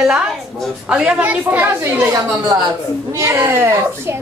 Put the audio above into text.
Lat? Ale ja wam nie pokażę, ile ja mam lat. Nie.